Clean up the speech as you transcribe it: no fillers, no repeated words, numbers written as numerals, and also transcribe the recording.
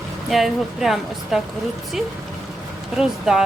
Я його прямо ось так в руці роздавлю.